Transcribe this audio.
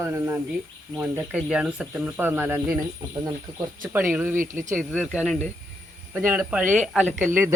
11-ാം തീയതി മോന്റെ കല്യാണം സെപ്റ്റംബർ 14-ാം തീയതിയാണ്. അപ്പം നമുക്ക് കുറച്ച് പണികൾ വീട്ടിൽ ചെയ്ത് തീർക്കാനുണ്ട്. അപ്പം ഞങ്ങളുടെ പഴയ അലക്കല്ല്.